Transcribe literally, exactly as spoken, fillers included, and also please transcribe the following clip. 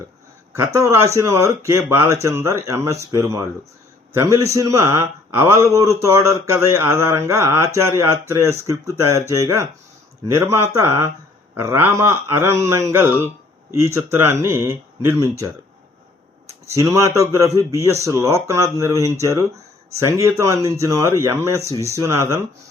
కథ రాసిన వారు కె బాలచందర్, ఎంఎస్ పెరుమాళ్ళు. తమిళ సినిమా అవల్ ఒరు తోడర్ కథ ఆధారంగా ఆచార్య ఆత్రేయ స్క్రిప్ట్ తయారు చేయగా, నిర్మాత రామ అరణంగల్ ఈ చిత్రాన్ని నిర్మించారు. సినిమాటోగ్రఫీ బిఎస్ లోక్నాథ్ నిర్వహించారు. సంగీతం అందించిన వారు ఎంఎస్ విశ్వనాథన్.